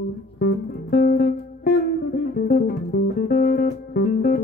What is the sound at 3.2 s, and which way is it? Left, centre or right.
Music, left.